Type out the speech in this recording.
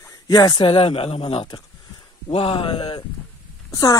يا سلام على مناطق. و صراحة.